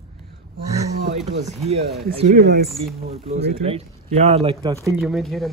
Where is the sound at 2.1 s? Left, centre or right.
Right.